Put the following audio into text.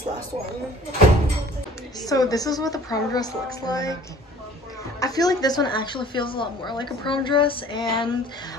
Last one. So this is what the prom dress looks like. I feel like this one actually feels a lot more like a prom dress, and